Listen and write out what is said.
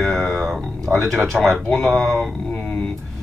Alegerea cea mai bună.